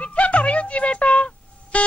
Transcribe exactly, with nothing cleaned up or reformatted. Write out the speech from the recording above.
പറയൂ ജീവേട്ടാ.